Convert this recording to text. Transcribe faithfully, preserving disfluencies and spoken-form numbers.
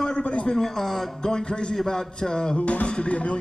Everybody's been uh, going crazy about uh, Who Wants to Be a Millionaire.